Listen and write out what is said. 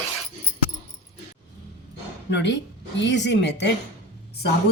ನೋಡಿ, easy method. ಸಾಬು.